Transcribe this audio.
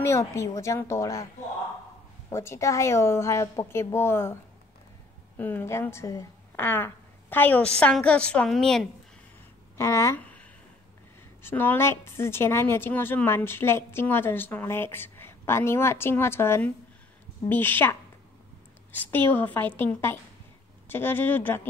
没有比我这样多了。我记得还有 Pokeball，这样子啊，它有三个双面，看啊，Snorlax 之前还没有进化是 Munchlax 进化成 Snorlax，Baniwa 进化成 Bisharp，Steel 和 Fighting type，这个就是 Dragon。